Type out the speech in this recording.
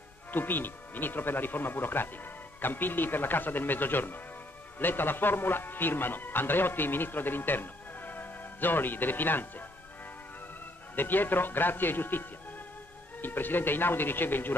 Tupini, ministro per la riforma burocratica. Campilli per la Cassa del Mezzogiorno. Letta la formula, firmano Andreotti, ministro dell'Interno, Zoli delle Finanze, De Pietro, Grazia e Giustizia. Il presidente Einaudi riceve il giuramento.